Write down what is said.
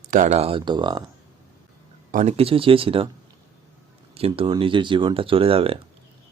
তারা হয়তোবা অনেক কিছু চেয়েছিল, কিন্তু নিজের জীবনটা চলে যাবে।